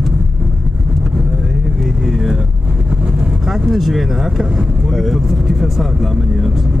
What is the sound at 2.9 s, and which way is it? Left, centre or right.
Vehicle, right.